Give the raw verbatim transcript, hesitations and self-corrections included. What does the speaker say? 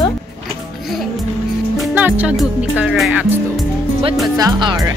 इतना अच्छा धूप निकल रहा है आज तो, बहुत मज़ा आ रहा है।